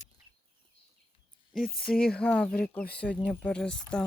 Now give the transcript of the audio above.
І цих гавриків сьогодні перестав.